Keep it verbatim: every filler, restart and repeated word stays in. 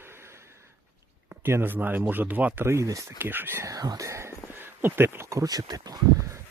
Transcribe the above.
Я не знаю, може, два-три десь таке щось. От. Ну, тепло, коротше, тепло.